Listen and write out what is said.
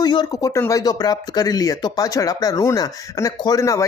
New York cotton વાયદો પ્રાપ્ત કરી લઈએ તો પાછળ આપણા રૂના અને ખોળના.